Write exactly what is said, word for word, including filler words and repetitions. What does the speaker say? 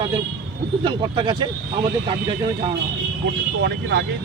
তাদের ঊর্ধ্বতন কর্তার কাছে আমাদের দাবিটা যেন জানানো হয়। কোর্টে তো অনেকদিন আগেই।